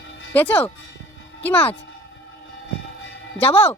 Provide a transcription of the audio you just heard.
পেয়েছো? কি মাছ? যাবো?